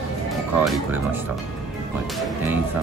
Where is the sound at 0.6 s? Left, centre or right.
Centre.